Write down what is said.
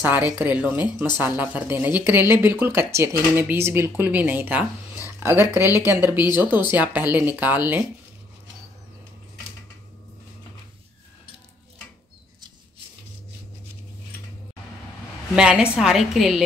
सारे करेलों में मसाला भर देना। ये करेले बिल्कुल कच्चे थे, इनमें बीज बिल्कुल भी नहीं था। अगर करेले के अंदर बीज हो तो उसे आप पहले निकाल लें। मैंने सारे करेले